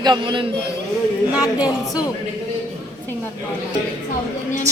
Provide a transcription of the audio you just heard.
గమ్మునుంది. నాకు తెలుసు సింగర్.